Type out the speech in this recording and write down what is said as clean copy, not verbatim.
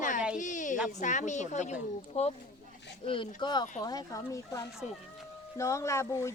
ที่สามีเขาอยู่ภพ อื่นก็ขอให้เขามีความสุข น้องลาบู